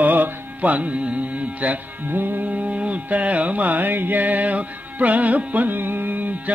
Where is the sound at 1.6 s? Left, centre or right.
Right.